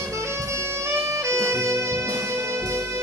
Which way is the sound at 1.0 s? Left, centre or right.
Right.